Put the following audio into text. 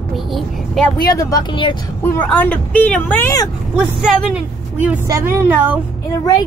Yeah, we are the Buccaneers. We were undefeated, man. We were 7-0 in the